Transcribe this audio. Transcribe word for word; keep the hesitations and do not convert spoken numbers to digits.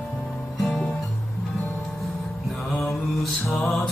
너무.